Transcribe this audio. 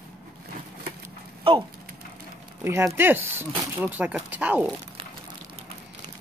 Oh, we have this, which looks like a towel.